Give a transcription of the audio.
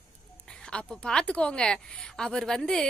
அப்ப பாத்துக்கோங்க, அவர் வந்து